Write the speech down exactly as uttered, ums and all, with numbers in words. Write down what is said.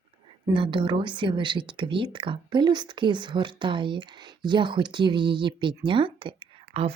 На дорозі лежить квітка, пелюстки згортає. Я хотів її підняти, а.